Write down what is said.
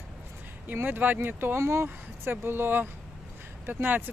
І ми 2 дні тому, це було 15.